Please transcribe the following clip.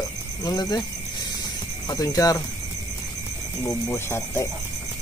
Mana teh? Katuncar. Bumbu sate.